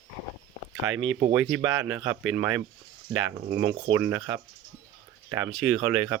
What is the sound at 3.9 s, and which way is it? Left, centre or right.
Speech, centre.